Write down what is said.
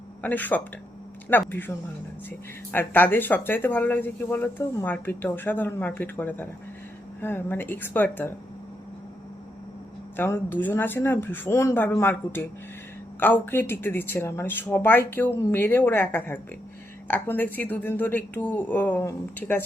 মানে সবটা না ভীষণ ভালো লাগছে। আর তাদের সবচাইতে ভালো লাগছে কি বলতো, মারপিটটা অসাধারণ মারপিট করে তারা। হ্যাঁ, মানে এক্সপার্ট তারা। তার মধ্যে দুজন আছে না ভীষণভাবে মারকুটে, কাউকে টিকতে দিচ্ছে না, মানে সবাই কেউ মেরে ওরা একা থাকবে। এখন দেখছি দুদিন ধরে একটু ঠিক আছে।